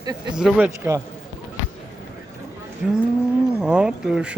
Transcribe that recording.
Zdróweczka. O, tu już.